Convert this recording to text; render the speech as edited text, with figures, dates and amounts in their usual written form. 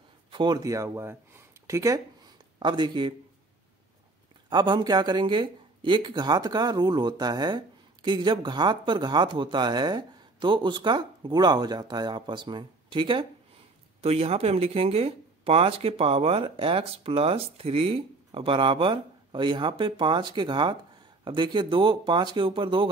4 दिया हुआ है। ठीक है, अब देखिए, अब हम क्या करेंगे, एक घात का रूल होता है कि जब घात पर घात होता है तो उसका गुणा हो जाता है आपस में। ठीक है, तो यहाँ पे हम लिखेंगे 5 के power x plus 3 बराबर, और यहाँ पे 5 के घात, अब देखिए 2 5 के ऊपर 2।